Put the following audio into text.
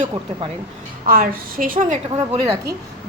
করতে পারেন। আর সেই সঙ্গে একটা কথা বলে রাখি।